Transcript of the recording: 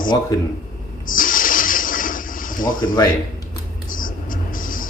หัวขึ้น หัวขึ้นไว้